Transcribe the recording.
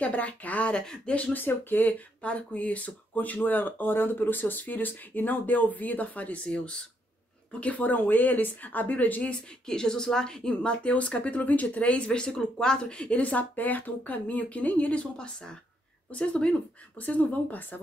Quebrar a cara, deixa não sei o quê. Para com isso. Continue orando pelos seus filhos e não dê ouvido a fariseus. Porque foram eles, a Bíblia diz que Jesus lá em Mateus capítulo 23, versículo 4, eles apertam o caminho que nem eles vão passar. Vocês também não, vocês não vão passar.